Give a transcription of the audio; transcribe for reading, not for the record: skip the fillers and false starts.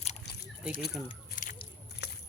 এইখানে।